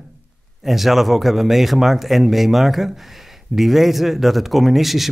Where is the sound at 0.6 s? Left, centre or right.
Centre.